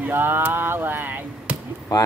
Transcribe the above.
Ya, wah.